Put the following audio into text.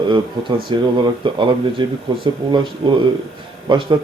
Potansiyeli olarak da alabileceği bir konsept başlat.